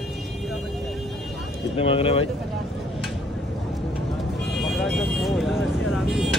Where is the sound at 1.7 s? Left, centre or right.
Centre.